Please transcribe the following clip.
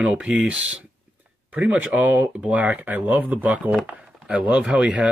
Piece. Pretty much all black. I love the buckle. I love how he has